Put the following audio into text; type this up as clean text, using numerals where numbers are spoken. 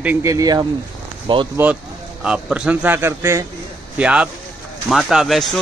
के लिए हम बहुत बहुत प्रशंसा करते हैं कि आप माता वैष्णो।